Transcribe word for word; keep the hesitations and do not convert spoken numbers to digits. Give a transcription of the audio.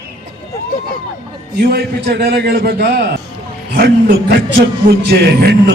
You I picture dialogue ಹೇಳ್ಬೇಕಾ? ಹಣ್ಣು ಕಚ್ಚಕ್ ಮುಂಚೆ ಹೆಣ್ಣು.